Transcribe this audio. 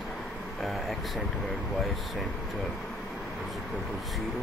X center and Y center is equal to 0.